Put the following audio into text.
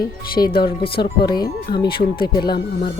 সেই 10 বছর পরে আমি শুনতে পেলাম আমার।